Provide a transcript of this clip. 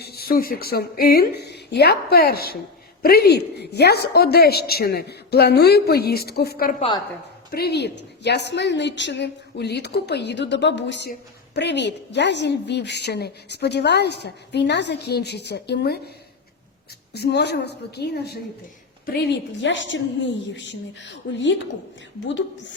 Суфіксом «ин» я перший. Привіт, я з Одещини. Планую поїздку в Карпати. Привіт, я з Хмельниччини. Улітку поїду до бабусі. Привіт, я зі Львівщини. Сподіваюся, війна закінчиться і ми зможемо спокійно жити. Привіт, я з Чернігівщини. Улітку буду.